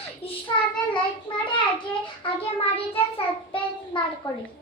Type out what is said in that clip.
ಇಷ್ಟ ಆದರೆ ಲೈಕ್ ಮಾಡಿ, ಹಾಗೆ ಹಾಗೆ ಮಾಡಿದರೆ ಸಬ್ಸ್ಕ್ರೈಬ್ ಮಾಡ್ಕೊಳ್ಳಿ.